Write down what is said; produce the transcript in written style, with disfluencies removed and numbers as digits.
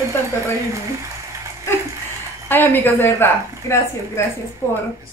Tanto reírme. Ay, amigos, de verdad, gracias, gracias por